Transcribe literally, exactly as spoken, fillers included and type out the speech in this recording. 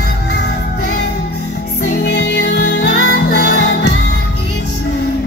I've been singing you a lullaby each night.